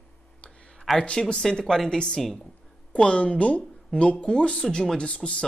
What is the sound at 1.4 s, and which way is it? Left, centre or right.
Speech, centre.